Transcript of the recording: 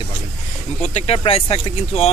পারবেন। এবং প্রত্যেকটার প্রাইস থাকতে কিন্তু।